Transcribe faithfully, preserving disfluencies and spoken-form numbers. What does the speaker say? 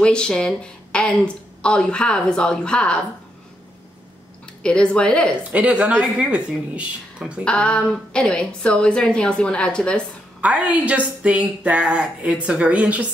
And all you have is all you have. It is what it is. It is, and I agree with you, Nish, completely. Um. Anyway, so is there anything else you want to add to this? I just think that it's a very interesting